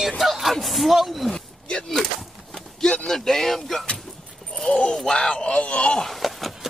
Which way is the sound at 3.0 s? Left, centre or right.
Centre.